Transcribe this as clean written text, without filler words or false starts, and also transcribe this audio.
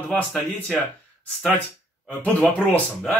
2 столетия стать под вопросом, да?